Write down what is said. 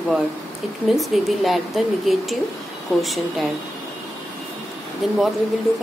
Word. It means we will add the negative question tag. Then what we will do?